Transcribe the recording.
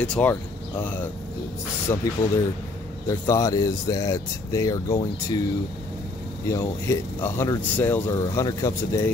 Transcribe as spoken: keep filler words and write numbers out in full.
It's hard. Uh, some people, their, their thought is that they are going to, you know, hit a hundred sales or a hundred cups a day.